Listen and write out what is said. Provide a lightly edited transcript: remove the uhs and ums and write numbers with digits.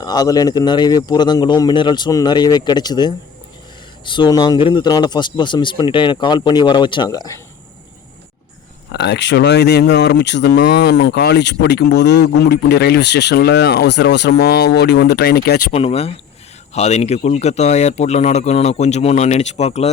அதில் எனக்கு நிறையவே புரதங்களும் மினரல்ஸும் நிறையவே கிடச்சிது. ஸோ நான் அங்கே இருந்ததுனால ஃபஸ்ட் பஸ்ஸை மிஸ் பண்ணிட்டேன். எனக்கு கால் பண்ணி வர வச்சாங்க. ஆக்சுவலாக இது எங்கே ஆரம்பிச்சதுன்னா, நான் காலேஜ் படிக்கும்போது கும்மிடிப்பூண்டி ரயில்வே ஸ்டேஷனில் அவசர அவசரமாக ஓடி வந்து ட்ரெயினை கேட்ச் பண்ணுவேன். அது இன்றைக்கி கொல்கத்தா ஏர்போர்ட்டில் நடக்கணும்னு நான் கொஞ்சமும் நான் நினச்சி பார்க்கல.